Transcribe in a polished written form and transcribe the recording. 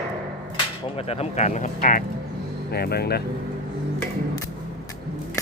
ผมก็จะทำการนะครับอาก แหน่เบิ่งนะ